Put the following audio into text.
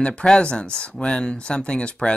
The presence, when something is present.